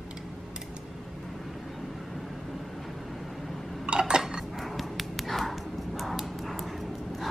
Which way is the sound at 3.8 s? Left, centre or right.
Right.